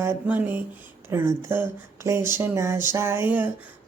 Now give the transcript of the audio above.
આત્મને પ્રણત ક્લેશનાશાય.